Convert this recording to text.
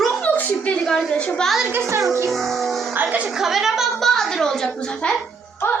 Roblox yükledik arkadaşlar. Bahadır, göster bakayım. Arkadaşlar, kameraman Bahadır olacak bu sefer. O.